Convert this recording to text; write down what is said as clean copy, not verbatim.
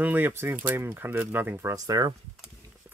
Obsidian Flame kind of did nothing for us there.